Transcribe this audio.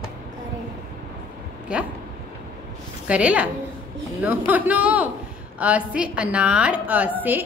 क्या? करेला? No no, अ से अनार, अ से।